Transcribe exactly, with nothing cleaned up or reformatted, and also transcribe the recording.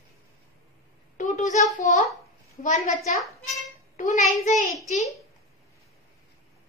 To to जा four, one बचा, to nine जा एटीन।